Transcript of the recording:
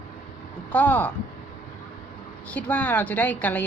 ก็ คิดว่าเราจะได้กัล